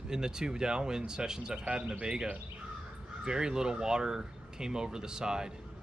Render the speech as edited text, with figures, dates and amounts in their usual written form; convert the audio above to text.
In the two downwind sessions I've had in the Vega, very little water came over the side.